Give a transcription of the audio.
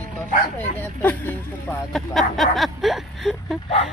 Siyempre, na-entertain ko pa, diba?